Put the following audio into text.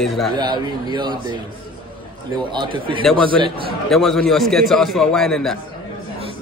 Like, Yeah, I mean the old days. Little artificial. Them ones when you were scared to ask for a wine and that.